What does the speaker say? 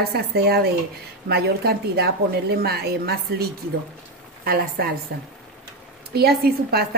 Salsa sea de mayor cantidad, ponerle más líquido a la salsa. Y así su pasta.